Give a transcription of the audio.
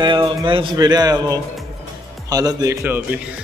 मैं सबसे पहले आया वो, हालत देख लो अभी।